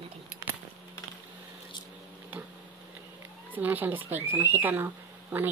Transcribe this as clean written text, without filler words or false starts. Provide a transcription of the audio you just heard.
Natin. Ito. So, meron siyang display. So, makikita mo kung ano.